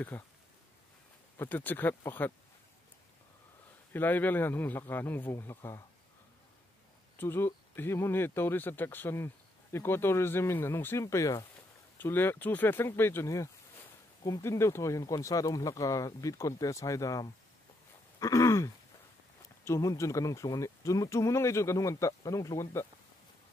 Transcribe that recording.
Kha. Pate chi khat pakhat. Hi lai vel hin an hung hlak a, an hung vuong hlak a. Chu chu hi hmun hi tourist attraction, eco tourism in an hung siem pei a. Chu le, chu fe thleng pei chun hi kum tin deu thaw hin concert a um hlak a, beat contest hai dam. Chu hmun chun kan hung tlung a nih. Chu hmun ngei chun kan hung an ta, kan hung tlung an ta.